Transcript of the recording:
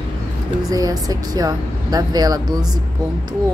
Eu usei essa aqui, ó, da Vela 12.11.